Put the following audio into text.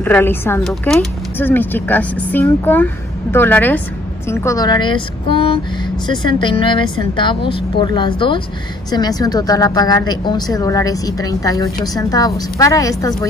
Realizando, ¿ok? Entonces, mis chicas, 5 dólares, 5 dólares con 69 centavos por las dos. Se me hace un total a pagar de 11 dólares y 38 centavos. Para estas voy